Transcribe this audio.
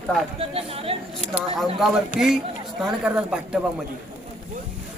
अंगावरती स्नान करतात बाथटबामध्ये.